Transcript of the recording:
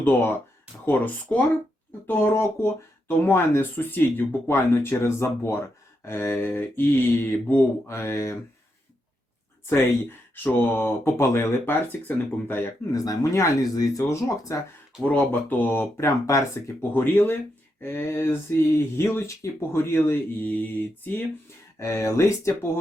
До Хорус Скор того року, то в мене сусідів буквально через забор і був цей, що попалили персик, це не пам'ятаю як, ну, не знаю, моніальний, здається, ожог, ця хвороба, то прям персики погоріли, з гілочки погоріли, і ці листя погоріли.